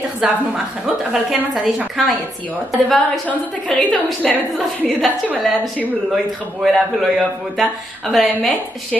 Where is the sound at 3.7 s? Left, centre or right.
Centre.